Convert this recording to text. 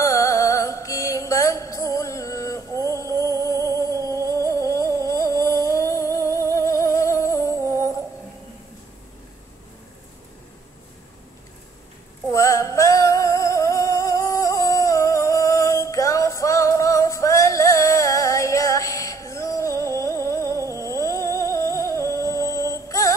Aqibatul umur. Wa man kafara fala yahzunka.